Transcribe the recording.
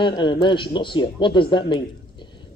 And a man should not see it. What does that mean?